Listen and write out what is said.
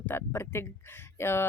प्रत्येक.